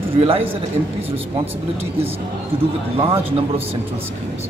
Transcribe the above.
To realize that an MP's responsibility is to do with large number of central schemes.